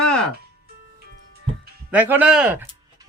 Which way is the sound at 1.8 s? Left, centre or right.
Centre.